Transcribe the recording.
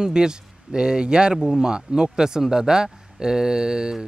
Bir yer bulma noktasında da.